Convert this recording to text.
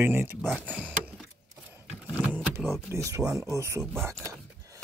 Bring it back. Plug this one also back.